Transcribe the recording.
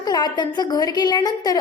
त्यांचं घर गेल्यानंतर.